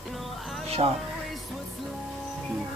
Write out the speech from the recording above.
Sham.